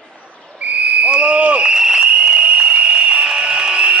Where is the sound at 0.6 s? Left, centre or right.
Right.